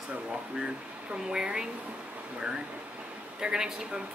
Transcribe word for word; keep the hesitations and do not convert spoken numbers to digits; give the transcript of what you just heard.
Does that walk weird? From wearing. Wearing? They're gonna keep them.